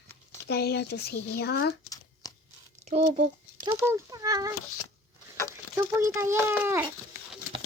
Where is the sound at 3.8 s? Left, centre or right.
Centre.